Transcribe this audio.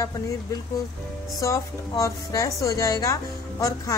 पनीर बिल्कुल सॉफ्ट और फ्रेश हो जाएगा और खाने।